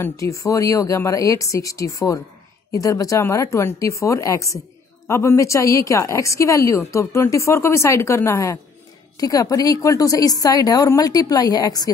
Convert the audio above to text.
24, ये हो गया हमारा 864, इधर बचा हमारा 24x। अब हमें चाहिए क्या, x की वैल्यू, तो 24 को भी साइड करना है, ठीक है, पर इक्वल टू से इस साइड है और मल्टीप्लाई है x के।